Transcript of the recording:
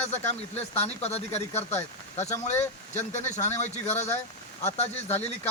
काम इथले स्थानिक पदाधिकारी करतायत. त्याच्यामुळे जनतेने शहाणे व्हायची गरज आहे. आता जी झालेली.